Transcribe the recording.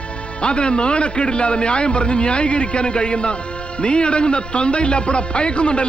അതിനെ നാണക്കേടില്ലാതെ ന്യായം പറഞ്ഞ് ന്യായീകരിക്കാനും കഴിയുന്ന നീ അടങ്ങുന്ന തന്തയില്ലാപ്പട ഭയക്കുന്നുണ്ടല്ലോ.